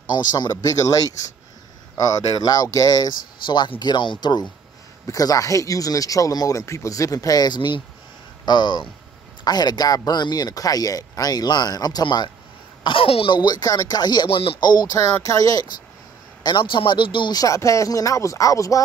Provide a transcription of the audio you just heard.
On some of the bigger lakes that allow gas so I can get on through. Because I hate using this trolling motor and people zipping past me. I had a guy burn me in a kayak. I ain't lying. I'm talking about, I don't know what kind of kayak. He had one of them old town kayaks. And I'm talking about this dude shot past me, and I was wide.